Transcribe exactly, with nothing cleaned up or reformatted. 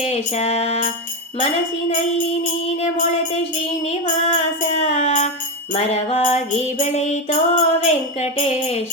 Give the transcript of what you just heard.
ಮನಸ್ಸಿನಲ್ಲಿ ನೀನೆ ಮೊಳೆತೆ ಶ್ರೀನಿವಾಸ, ಮರವಾಗಿ ಬೆಳೆಯಿತೋ ವೆಂಕಟೇಶ.